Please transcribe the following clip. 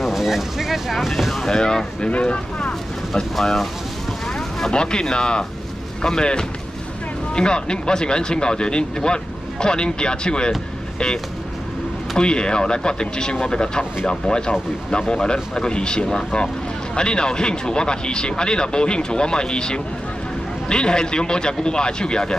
系啊，妹妹，啊是歹啊，啊无要紧啦，敢袂？恁我先共恁请教者，恁我看恁举手的几个吼，来决定这首我欲共透开，抑无爱透开，若无爱咱莫阁牺牲啊，吼！啊，你若有兴趣，我共牺牲；啊，你若无兴趣，我莫牺牲。恁现场无食牛肉的手举起来。